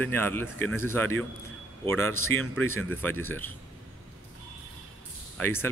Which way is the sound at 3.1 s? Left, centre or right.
Right.